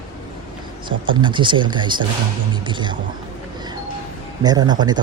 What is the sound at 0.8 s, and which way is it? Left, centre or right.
A woman's voice, centre.